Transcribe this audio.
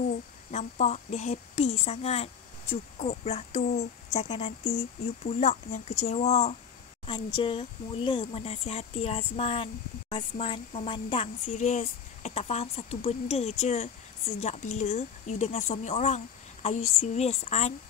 Nampak dia happy sangat. Cukuplah tu. Jangan nanti you pula yang kecewa. Anja mula menasihati Razman. Razman memandang serius. I tak faham satu benda je. Sejak bila you dengan suami orang? Are you serious, An?